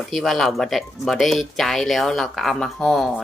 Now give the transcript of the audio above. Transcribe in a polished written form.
ที่ว่าเราบ่ได้ใจ๊แล้ว เราก็เอามาห่อ